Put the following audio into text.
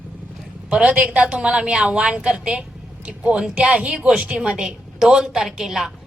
परत एकदा तुम्हाला मी आव्हान करते की कोणत्याही गोष्टीमध्ये 2 तारखेला.